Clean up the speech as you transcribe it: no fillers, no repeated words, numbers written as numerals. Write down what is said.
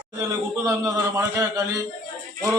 ಗುಪ್ಪದಂಗದರ ಮೊಳಕೆ ಕಲಿ.